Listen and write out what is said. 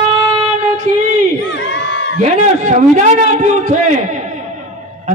કી, જેને સંવિધાન આપ્યું છે.